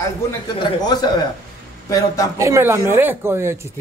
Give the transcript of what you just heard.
Alguna que otra cosa, ¿verdad? Pero tampoco. Y me la merezco, de chiste.